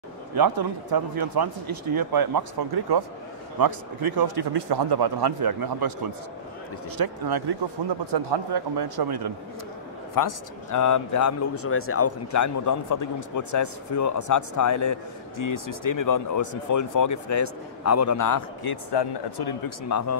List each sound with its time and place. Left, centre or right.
0.3 s a man's voice: right
7.0 s a man's voice: right
10.1 s a man's voice: left
19.9 s a man's voice: left